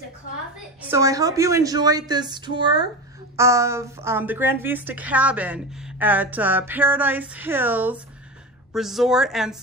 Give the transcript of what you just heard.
So I hope you enjoyed this tour of the Grandvista Cabin at Paradise Hills Resort and